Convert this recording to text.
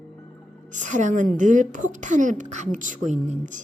사랑은 늘 폭탄을 감추고 있는지.